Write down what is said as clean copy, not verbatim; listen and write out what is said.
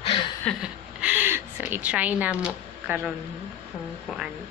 So i-try na mo karon kung kuan.